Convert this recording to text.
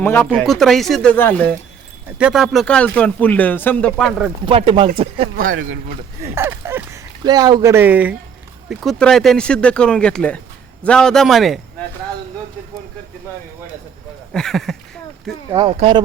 मग आपण कुत्राही सिद्ध झालं, त्यात आपलं काळ तोंड पुरलं, समजा पांढरं पाठीमागचं. लय अवघड आहे ते. कुत्रा आहे, त्यांनी सिद्ध करून घेतलं. जावा दमाने. नाहीतर अजून दोन तीन फोन करतील मामी वड्यासाठी बघा. काय रे?